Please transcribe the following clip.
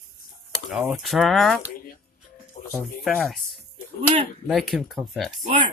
No trap. Confess. What? Make him confess. What?